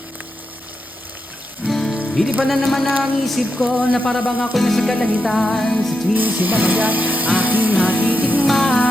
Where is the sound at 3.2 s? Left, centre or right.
Centre.